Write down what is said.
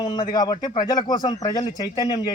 ఉన్నది కాబట్టి ప్రజల కోసం ప్రజల్ని చైతన్యం.